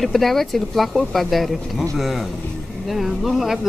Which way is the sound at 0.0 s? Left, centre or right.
Centre.